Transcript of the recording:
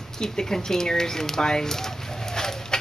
Keep the containers and buy.